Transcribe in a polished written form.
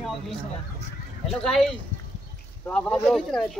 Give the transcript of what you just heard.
Hello guys, तो अब हम लोग।